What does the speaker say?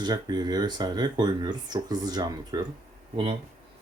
Sıcak bir yere vesaire koymuyoruz. Çok hızlıca anlatıyorum. Bunu.